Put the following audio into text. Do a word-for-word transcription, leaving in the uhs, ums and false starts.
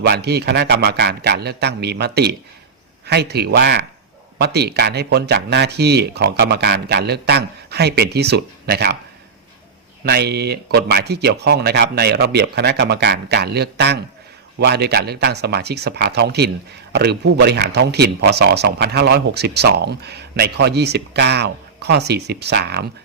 วันที่คณะกรรมการการเลือกตั้งมีมติ ให้ถือว่ามติการให้พ้นจากหน้าที่ของกรรมการการเลือกตั้งให้เป็นที่สุดนะครับ ในกฎหมายที่เกี่ยวข้องนะครับ ในระเบียบคณะกรรมการการเลือกตั้ง ว่าด้วยการเลือกตั้งสมาชิกสภาท้องถิ่น หรือผู้บริหารท้องถิ่น พศ สองพันห้าร้อยหกสิบสอง ในข้อ ยี่สิบเก้า ข้อ สี่สิบสาม